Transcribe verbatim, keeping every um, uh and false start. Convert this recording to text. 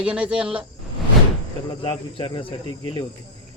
घेण्याचं यांना. त्यांना जाब विचारण्यासाठी गेले होते.